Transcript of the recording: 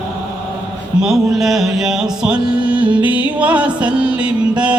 مولاي صل وسلم.